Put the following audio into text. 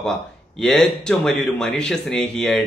ഏറ്റവും വലിയൊരു മനുഷ്യ സ്നേഹിയായിട്ട്.